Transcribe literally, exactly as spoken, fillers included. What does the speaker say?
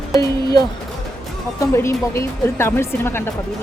അയ്യോ, മൊത്തം വെടിയും പുകയും. ഒരു തമിഴ് സിനിമ കണ്ട പ്രതീതി.